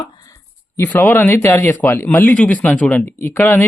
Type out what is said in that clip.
ఈ ఫ్లవర్ అనేది తయారు చేసుకోవాలి. మళ్ళీ చూపిస్తున్నాను చూడండి. ఇక్కడ అనేది.